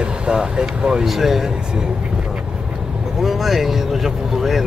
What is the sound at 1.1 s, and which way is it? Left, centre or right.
Speech, centre.